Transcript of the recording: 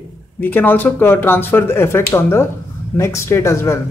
We can also transfer the effect on the next state as well.